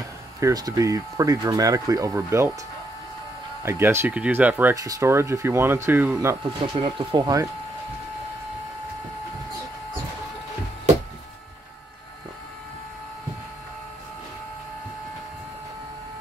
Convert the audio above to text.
Appears to be pretty dramatically overbuilt. I guess you could use that for extra storage if you wanted to not put something up to full height.